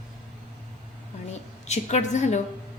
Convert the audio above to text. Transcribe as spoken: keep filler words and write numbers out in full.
आणि चिकट झालं.